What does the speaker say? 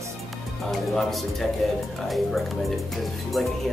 And obviously TechEd, I recommend it because if you like a